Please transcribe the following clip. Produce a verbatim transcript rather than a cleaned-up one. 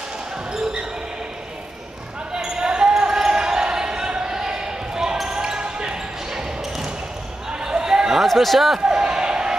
ナイスプレッシャー。